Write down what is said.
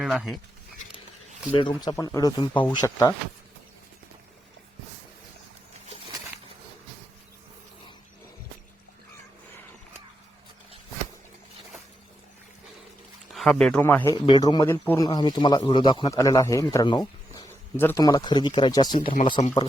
आहे. बेडरूमचा पण व्हिडिओ तुम्ही पाहू शकता. हा बेडरूम आहे. बेडरूममधील पूर्ण आम्ही तुम्हाला व्हिडिओ दाखवण्यात आलेला आहे. मित्रांनो, जर तुम्हाला खरेदी करायची असेल तर मला संपर्क.